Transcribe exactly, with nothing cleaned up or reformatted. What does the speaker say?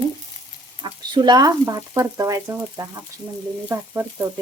अक्षूला भात परतवायचा होता. अक्षू म्हणले, मी भात परतवते.